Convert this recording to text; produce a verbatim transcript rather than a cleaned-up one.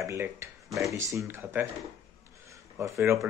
Tablet medicine खाता है और फिर अपना।